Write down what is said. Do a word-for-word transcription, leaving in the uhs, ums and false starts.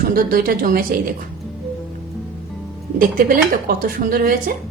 সুন্দর দইটা জমেছে, এই দেখুন, দেখতে পেলেন তো কত সুন্দর হয়েছে।